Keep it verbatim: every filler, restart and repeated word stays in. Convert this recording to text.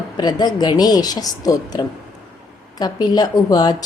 प्रद गणेशस्तोत्रम्। कपिल उवाच।